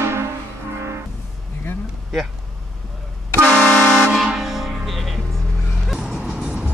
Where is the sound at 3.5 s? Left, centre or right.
Centre.